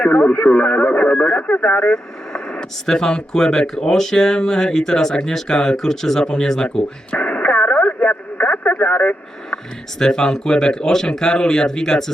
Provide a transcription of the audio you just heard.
Urszula Ewa Quebec. Cezary. Stefan Quebec 8 i teraz Agnieszka, kurczę, zapomniałem znaku. Karol Jadwiga Cezary. Stefan Quebec 8, Karol Jadwiga.